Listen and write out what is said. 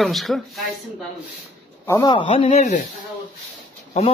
Kız? Kayısının dalını. Ama hani nerede? Aha orada. Ama.